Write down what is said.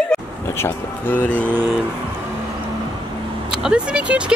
A chocolate pudding. Oh, this would be cute to get.